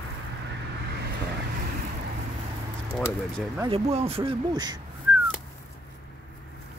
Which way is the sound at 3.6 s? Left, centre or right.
Right.